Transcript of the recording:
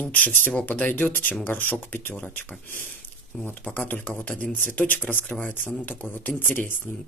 Лучше всего подойдет, чем горшок пятерочка. Вот, пока только вот один цветочек раскрывается, ну такой вот интересненький.